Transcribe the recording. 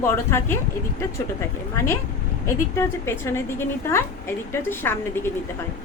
বড় থাকে, এদিকটা ছোট থাকে, মানে এদিকটা হচ্ছে পেছনের দিকে নিতে হয়, এদিকটা হচ্ছে সামনের দিকে নিতে হয়।